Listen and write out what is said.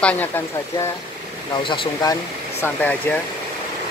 Tanyakan saja, nggak usah sungkan, santai aja.